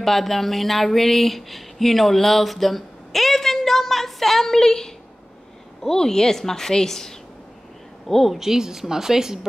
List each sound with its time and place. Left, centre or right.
0.0 s a woman's voice: centre
8.3 s a woman's voice: centre